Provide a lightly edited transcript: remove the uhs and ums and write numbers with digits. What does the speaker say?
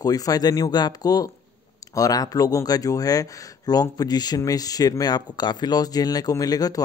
कोई फ़ायदा नहीं होगा आपको, और आप लोगों का जो है लॉन्ग पोजीशन में इस शेयर में आपको काफ़ी लॉस झेलने को मिलेगा। तो।